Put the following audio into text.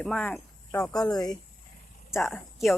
มาก เราก็เลย จะเกี่ยว